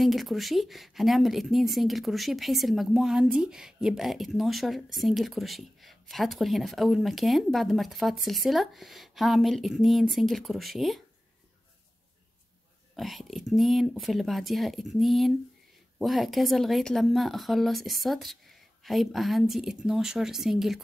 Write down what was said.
Single crochet، هنعمل 2 single crochet بحيث المجموع عندي يبقى 12 single crochet. فهدخل هنا في أول مكان بعد ما ارتفعت سلسلة هعمل 2 single crochet، 1 2، وفي اللي بعديها 2، وهكذا لغاية لما اخلص السطر هيبقى عندي 12 single.